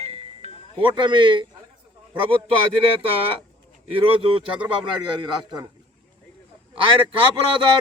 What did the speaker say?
కూటమి ప్రభుత్వ అధినేత ఈరోజు చంద్రబాబు నాయుడు గారి రాష్ట్రానికి ఆయన కాపలాదారు.